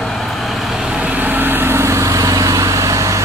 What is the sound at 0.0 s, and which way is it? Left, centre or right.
Vehicle, centre.